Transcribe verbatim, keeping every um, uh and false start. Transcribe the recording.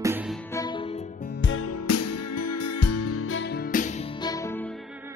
(no speech)